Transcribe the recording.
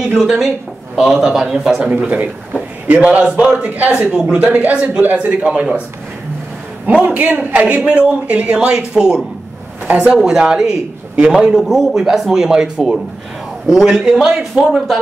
Glutamate؟ آه طبعا ينفع اسميه glutamate. يبقى ال aspartic acid و glutamic acid دول acidic amino acid. ممكن أجيب منهم ال amide form، أزود عليه amino group ويبقى اسمه amide form. وال amide form بتاع.